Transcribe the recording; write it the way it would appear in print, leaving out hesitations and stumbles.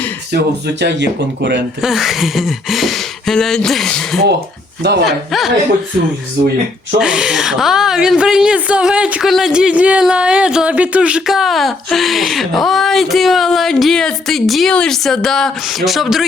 Всього взуття є конкуренти. Гляньте. О, давай, давай хоч цю взуємо. Що у нас тут? А, він приніс овечку на діді на это, на петушка. Ой, ти молодець, ти ділишся, да, щоб другі.